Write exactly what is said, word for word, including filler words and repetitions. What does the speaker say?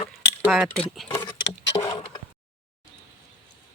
പാകത്തിന്.